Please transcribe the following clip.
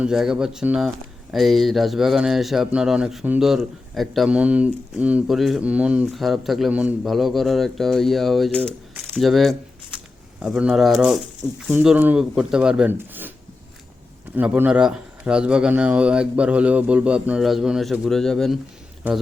জায়গা পাচ্ছেন না, এই রাজবাগানে এসে আপনারা অনেক সুন্দর একটা মন খারাপ থাকলে মন ভালো করার একটা ইয়া হয়ে যাবে। আপনারা আরও সুন্দর অনুভব করতে পারবেন। আপনারা রাজবাগানে একবার হলেও বলবো আপনারা রাজবাগানে এসে ঘুরে যাবেন।